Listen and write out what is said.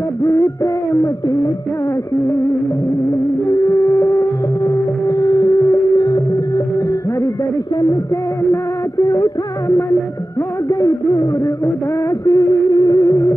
सभी प्रेम की प्यासी। हरि दर्शन से नाच उठा मन, हो गई दूर उदासी।